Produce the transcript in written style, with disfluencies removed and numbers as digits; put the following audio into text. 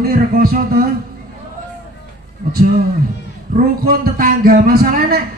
Ini rekoso to. Aja rukun tetangga, masalahnya nek.